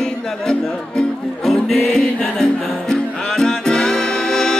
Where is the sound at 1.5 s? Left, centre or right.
Centre.